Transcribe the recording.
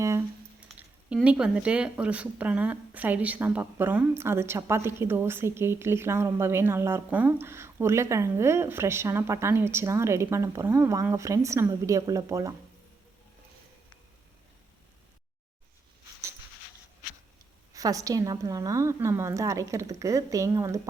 இன்றைக்கி வந்துட்டு ஒரு சூப்பரான சைட் டிஷ் தான் பார்க்க போகிறோம். அது சப்பாத்திக்கு, தோசைக்கு, இட்லிக்கெலாம் ரொம்பவே நல்லாயிருக்கும். உருளைக்கிழங்கு ஃப்ரெஷ்ஷான பட்டாணி வச்சு தான் ரெடி பண்ண போகிறோம். வாங்க ஃப்ரெண்ட்ஸ், நம்ம வீடியோக்குள்ளே போகலாம். ஃபஸ்ட்டு என்ன பண்ணலான்னா, நம்ம வந்து அரைக்கிறதுக்கு தேங்காய் வந்து